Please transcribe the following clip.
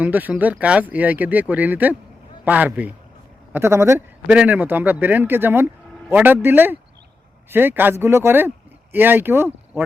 সুন্দর সুন্দর কাজ এআইকে দিয়ে করিয়ে নিতে পারবে। অর্থাৎ আমাদের ব্রেনের মতো, আমরা ব্রেনকে যেমন অর্ডার দিলে সে কাজগুলো করে, এআইকেও।